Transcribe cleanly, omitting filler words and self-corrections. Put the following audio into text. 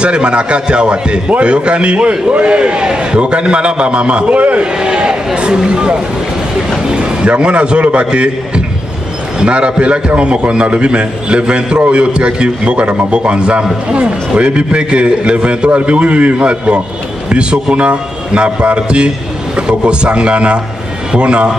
Esalema na kati awa te. Toyokani? Toyokani malamu, bamama. Yango nazoloba ke narapelaki yango mokonzi, nalobi me le 23 oyo otikaki mboka na maboko ya Nzambe. Oyebi mpe ke le 23 alobi oui, bon, biso kuna na parti tokosangana mpona.